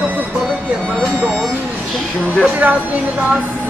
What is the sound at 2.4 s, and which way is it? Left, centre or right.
Speech, right.